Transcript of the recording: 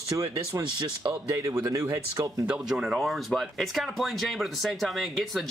To it. This one's just updated with a new head sculpt and double jointed arms, but it's kind of plain Jane, but at the same time, man, gets the